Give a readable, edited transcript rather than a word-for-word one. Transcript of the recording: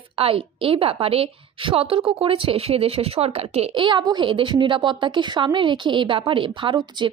এই ব্যাপারে সতর্ক করেছে সে দেশের সরকারকে। এই আবহে দেশের নিরাপত্তাকে সামনে রেখে এই ব্যাপারে ভারত যে